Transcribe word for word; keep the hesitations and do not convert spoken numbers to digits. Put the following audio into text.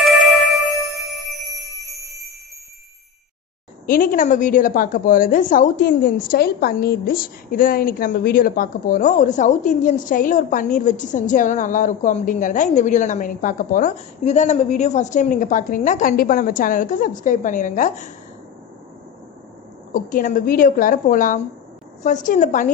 இன்றைக்கி நம்ம வீடியோவில் பார்க்க போகிறது South Indian style paneer dish. இதை தான் இன்றைக்கி நம்ம வீடியோவில் பார்க்க போகிறோம். ஒரு south Indian style ஒரு பன்னீர் வச்சு செஞ்சு எவ்வளோ நல்லாயிருக்கும் அப்படிங்கிறத இந்த வீடியோவில் நம்ம இன்றைக்கி பார்க்க போகிறோம். இதுதான் நம்ம video. First time நீங்கள் பார்க்குறீங்கன்னா கண்டிப்பாக நம்ம சேனலுக்கு சப்ஸ்கிரைப் பண்ணிடுங்க. ஓகே, நம்ம வீடியோக்குள்ளார போகலாம். ஃபஸ்ட்டு இந்த பன்னீர்